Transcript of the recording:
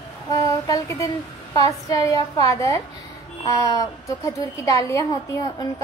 कल के दिन पास्टर या फादर जो खजूर की डालियाँ होती हैं उनका।